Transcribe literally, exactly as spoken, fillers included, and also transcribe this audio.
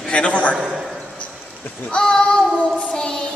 Hand over heart. Oh, say.